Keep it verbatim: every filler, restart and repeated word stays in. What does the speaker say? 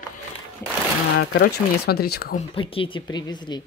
Короче, мне, смотрите, в каком пакете привезли.